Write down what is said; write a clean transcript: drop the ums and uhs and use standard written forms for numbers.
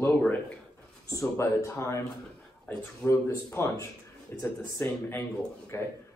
Lower it, so by the time I throw this punch, it's at the same angle, okay?